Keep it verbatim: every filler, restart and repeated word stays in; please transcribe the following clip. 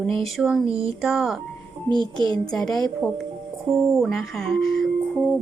ในช่วงนี้ก็มีเกณฑ์จะได้พบคู่นะคะ คู่